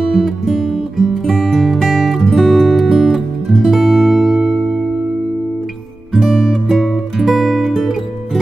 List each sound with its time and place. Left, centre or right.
0.0 s music: centre
6.3 s music: centre